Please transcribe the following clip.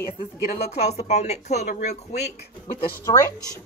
Yes, let's get a little close up on that color real quick with the stretch.